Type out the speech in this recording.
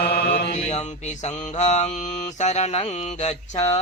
Dutiyampi saṅghaṃ saraṇaṃ gacchāmi.